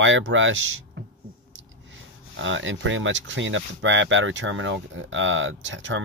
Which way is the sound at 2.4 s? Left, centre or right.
Right.